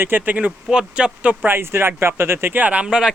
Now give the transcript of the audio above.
এক্ষেত্রে কিন্তু পর্যাপ্ত প্রাইস রাখবে আপনাদের থেকে। আর আমরা।